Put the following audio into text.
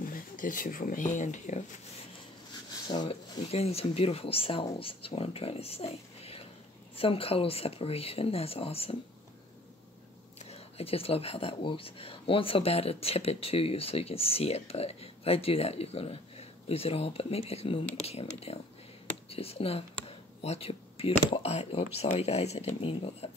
Tissue for my hand here. So you're getting some beautiful cells, is what I'm trying to say. Some color separation, that's awesome. I just love how that works. I want so bad to tip it to you so you can see it, but if I do that, you're going to lose it all. But maybe I can move my camera down just enough. Watch your beautiful eye. Oops, sorry guys, I didn't mean to go that.